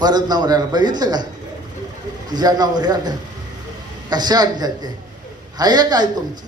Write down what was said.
परत नवऱ्याला बघितलं का, तुझ्या नवऱ्यानं कशा आणल्या ते, हाय काय तुमचं?